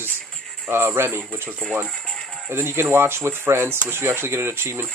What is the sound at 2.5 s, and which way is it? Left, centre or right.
Speech, right.